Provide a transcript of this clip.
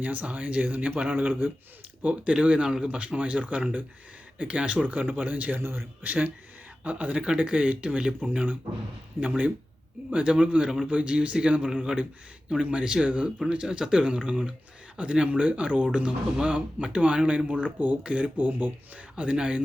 ഞാൻ സഹായം ചെയ്തു. ഞാൻ പല ആളുകൾക്ക് ഇപ്പോൾ തെരുവ് കഴിയുന്ന ആളുകൾക്ക് ഭക്ഷണം വാങ്ങിച്ചു കൊടുക്കാറുണ്ട്, ക്യാഷ് കൊടുക്കാറുണ്ട്, പലതും ചെയ്യാറുണ്ടെന്ന് പറയും. പക്ഷേ അതിനെക്കാട്ടിയൊക്കെ ഏറ്റവും വലിയ പുണ്യമാണ് നമ്മളിപ്പോൾ ജീവിച്ചിരിക്കുന്ന മൃഗങ്ങളെക്കാട്ടിയും നമ്മൾ മരിച്ചു കിടക്കുന്ന, ചത്ത് കിടക്കുന്ന മൃഗങ്ങൾ. അതിന് നമ്മൾ ആ റോഡിൽ നിന്നും മറ്റു വാഹനങ്ങൾ അതിന് മുകളിൽ കയറി പോകുമ്പോൾ അതിനായി.